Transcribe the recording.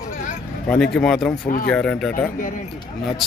పనికి మాత్రం full guarantee అట. గ్యారంటీ. నచ్చ.